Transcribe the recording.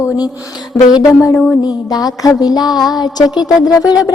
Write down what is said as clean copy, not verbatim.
वेद म्हणून दाखविला चकित द्रविड.